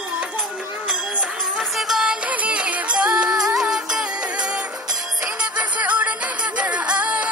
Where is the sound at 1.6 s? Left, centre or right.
Centre.